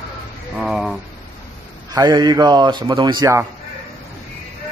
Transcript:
啊，还有一个什么东西啊？